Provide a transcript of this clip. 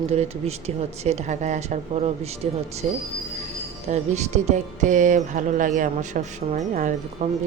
ধরে তো বৃষ্টি হচ্ছে, ঢাকায় আসার পরও বৃষ্টি হচ্ছে। তা বৃষ্টি দেখতে ভালো লাগে আমার সব সময়। আর কম।